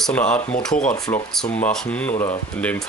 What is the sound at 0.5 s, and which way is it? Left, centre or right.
Speech, left.